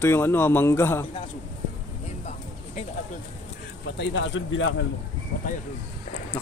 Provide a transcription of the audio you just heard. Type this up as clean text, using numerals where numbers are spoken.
Ito yung ano, mangga. Patay na asul, bilangan mo. Patay asul.